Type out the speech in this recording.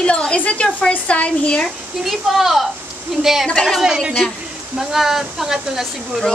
Is it your first time here? Hindi po. Hindi. Nakailang balik na? Mga pangatlo na siguro.